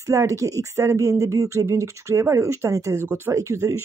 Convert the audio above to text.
X'lerin birinde büyük R, birinde küçük R var ya, 3 tane heterozigot var. 2 üzeri 3.